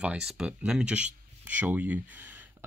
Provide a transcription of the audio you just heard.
Device, but let me just show you.